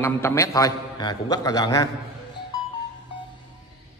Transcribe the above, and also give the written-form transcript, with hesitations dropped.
500 m thôi, cũng rất là gần ha.